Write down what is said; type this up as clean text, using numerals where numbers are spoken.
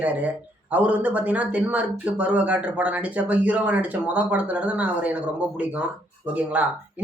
அவர் வந்து பார்த்தீங்கன்னா தென்மேற்கு பருவக்காற்று படம் நடித்தப்ப ஹீரோவாக நடித்த மொதல் படத்துலேருந்து நான் அவர் எனக்கு ரொம்ப பிடிக்கும். ஓகேங்களா?